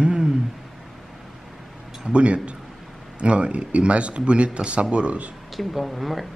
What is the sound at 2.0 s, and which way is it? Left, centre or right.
Speech, right.